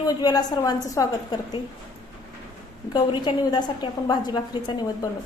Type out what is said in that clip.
उज्ज्वला सर्वांचं स्वागत करते. गौरीच्या निवेदासाठी आपण भाजी भाकरीचा निवद बनवतो.